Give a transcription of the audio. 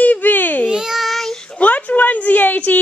What one's the